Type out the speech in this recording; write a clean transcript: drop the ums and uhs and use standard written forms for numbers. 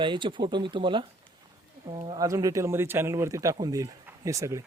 याचे फोटो मी तुम्हाला अजून डिटेलमध्ये चॅनलवरती टाकून देईल हे सगळे.